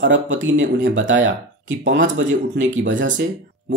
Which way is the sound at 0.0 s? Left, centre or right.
Right.